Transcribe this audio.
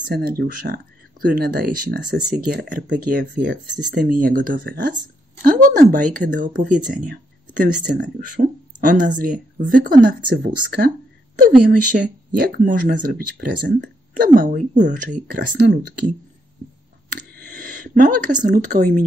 Scenariusza, który nadaje się na sesję gier RPG w systemie Jagodowy Las, albo na bajkę do opowiedzenia. W tym scenariuszu o nazwie Wykonawcy wózka dowiemy się, jak można zrobić prezent dla małej, uroczej krasnoludki. Mała krasnoludka o imieniu